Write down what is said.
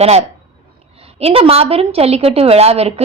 இந்த மாபெரும் ஜல்லிக்கட்டு விழாவிற்கு